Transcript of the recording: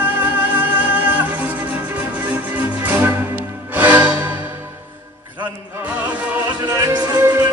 Granada.